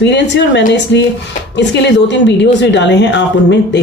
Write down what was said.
Experience है और मैंने इसलिए इसके लिए 2-3 वीडियोस भी डाले हैं, आप उनमें देख।